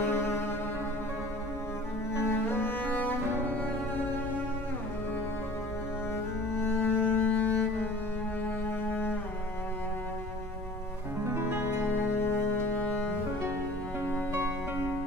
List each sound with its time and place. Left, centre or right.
0.0 s cello: left
2.1 s cello: left
6.6 s music: left
11.8 s music: left